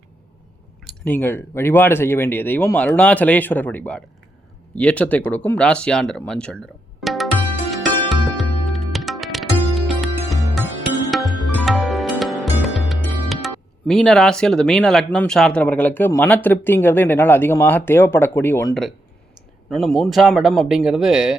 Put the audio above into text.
நீங்கள் வழிபாடு செய்ய வேண்டிய தெய்வம் அருணாச்சலேஸ்வரர் வழிபாடு ஏற்றத்தை கொடுக்கும். ராசியா நிறம் மஞ்சள் நிறம். மீன ராசி அல்லது மீன லக்னம் சார்ந்தவர்களுக்கு மன திருப்திங்கிறது இன்றைய நாள் அதிகமாக தேவைப்படக்கூடிய ஒன்று. இன்னொன்று, மூன்றாம் இடம் அப்படிங்கிறது